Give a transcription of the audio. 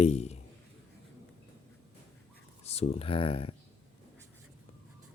4 05